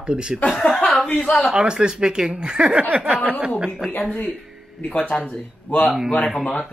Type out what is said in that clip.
Di situ. Bisa lah. Honestly speaking. Kalau lu mau beli preamp sih di Kocan sih. Gua rekom banget.